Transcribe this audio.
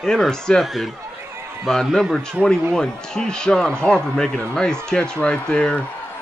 Intercepted by number 21, Keyshawn Harper, making a nice catch right there.